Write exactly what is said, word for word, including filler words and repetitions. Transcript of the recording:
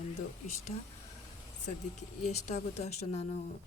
ಒಂದು ಇಷ್ಟ. ಸದ್ಯಕ್ಕೆ ಎಷ್ಟಾಗುತ್ತೋ ಅಷ್ಟು ನಾನು.